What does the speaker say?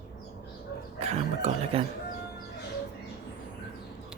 ข้ามมาก่อนแล้วกัน